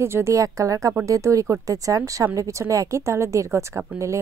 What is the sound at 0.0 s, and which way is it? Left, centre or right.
A woman's voice, right.